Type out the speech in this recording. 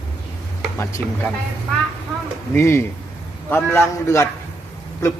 มาชิมกัน นี่กำลังเดือดปลึบ